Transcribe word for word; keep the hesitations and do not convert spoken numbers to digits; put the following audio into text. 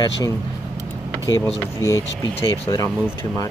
Attaching cables with V H B tape so they don't move too much.